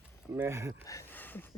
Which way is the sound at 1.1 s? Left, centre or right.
Left.